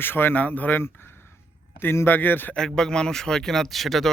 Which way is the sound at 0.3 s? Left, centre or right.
Left.